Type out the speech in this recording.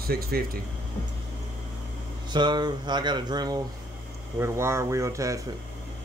650. So I got a Dremel with a wire wheel attachment.